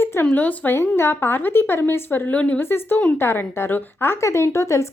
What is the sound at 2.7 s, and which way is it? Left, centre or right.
Speech, left.